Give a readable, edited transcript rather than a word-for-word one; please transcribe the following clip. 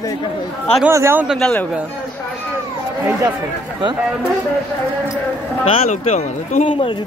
आगवा से आओ तो चल होगा। हाँ कहाँ लोगते हो हमारे तू हमारे।